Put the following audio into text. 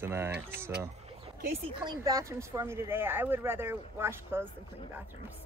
Tonight, so. Casey cleaned bathrooms for me today. I would rather wash clothes than clean bathrooms.